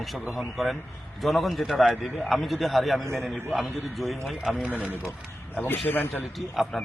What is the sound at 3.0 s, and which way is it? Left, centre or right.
Speech, right.